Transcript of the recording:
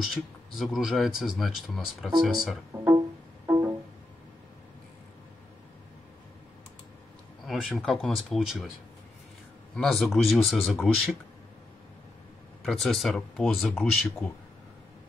Загружается, значит, у нас процессор. В общем, как у нас получилось? У нас загрузился загрузчик. Процессор по загрузчику.